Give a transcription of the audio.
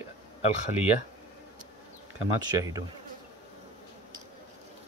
الخلية كما تشاهدون.